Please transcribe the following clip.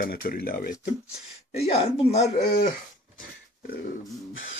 Alternatör ilave ettim. Yani bunlar.